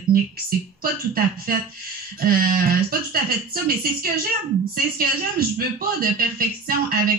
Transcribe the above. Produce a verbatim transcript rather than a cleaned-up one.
C'est pas tout à fait, euh, c'est pas tout à fait ça, mais c'est ce que j'aime. C'est ce que j'aime. Je veux pas de perfection avec